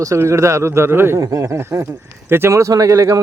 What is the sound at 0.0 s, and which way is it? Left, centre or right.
Speech, right.